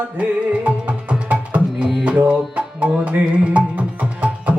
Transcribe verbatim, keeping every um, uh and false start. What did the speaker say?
রাধে নীরব মনে।